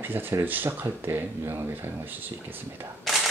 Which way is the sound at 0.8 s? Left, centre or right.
Right.